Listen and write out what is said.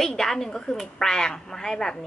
อีกด้านหนึ่งก็คือมีแปรงมาให้แบบนี้